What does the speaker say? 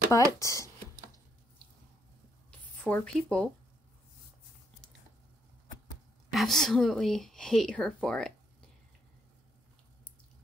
But four people absolutely hate her for it.